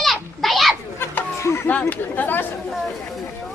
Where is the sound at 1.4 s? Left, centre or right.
Left.